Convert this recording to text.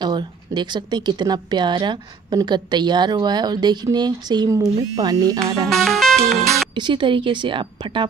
और देख सकते हैं कितना प्यारा बनकर तैयार हुआ है और देखने से ही मुंह में पानी आ रहा है। तो इसी तरीके से आप फटाफट।